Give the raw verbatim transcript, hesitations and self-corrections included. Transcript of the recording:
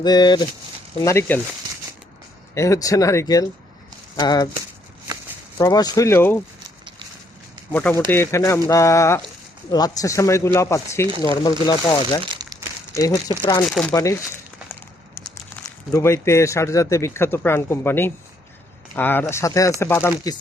আমাদের নারিকেল, এই হচ্ছে নারিকেল। প্রবাস হইলেও মোটামুটি এখানে আমরা লাচ্ছা সেমাইগুলো পাচ্ছি, নর্মালগুলো পাওয়া যায়। এই হচ্ছে প্রাণ কোম্পানির, দুবাইতে শারজাতে বিখ্যাত প্রাণ কোম্পানি। আর সাথে আছে বাদাম।